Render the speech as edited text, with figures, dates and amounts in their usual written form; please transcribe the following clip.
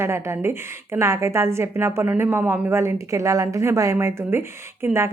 అండి. ఇక నాకైతే అది చెప్పినప్పటి నుండి మా మమ్మీ వాళ్ళ ఇంటికి వెళ్ళాలంటేనే భయం అవుతుంది. కింద.